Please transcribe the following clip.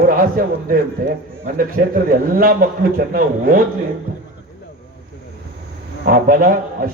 ಅವ್ರ ಆಸೆ ಒಂದೇ ಅಂತೆ, ನನ್ನ ಕ್ಷೇತ್ರದ ಎಲ್ಲಾ ಮಕ್ಕಳು ಚೆನ್ನಾಗಿ ಓದ್ಲಿ ಅಂತ. ಆ ಬಲ, ಆ.